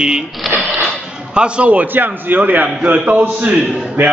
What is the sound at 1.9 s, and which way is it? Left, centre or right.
A man's voice, right.